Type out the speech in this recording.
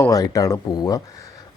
ആയിട്ടാണ് പോവുക.